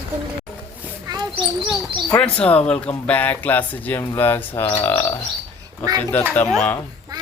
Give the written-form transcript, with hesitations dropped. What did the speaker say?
Friends, welcome back class GM blogs. మా పెద్దత్తమ్మ.